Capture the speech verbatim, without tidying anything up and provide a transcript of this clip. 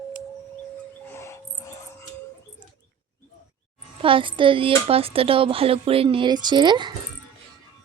Pasta দিয়ে পাস্তাটাও ভালো করে নেড়ে চেড়ে।